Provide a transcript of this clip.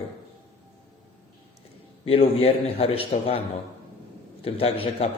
Wielu wiernych aresztowano, w tym także kapłanów.